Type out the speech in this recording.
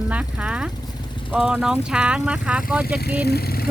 นะคะ ก็น้องช้างนะคะก็จะกิน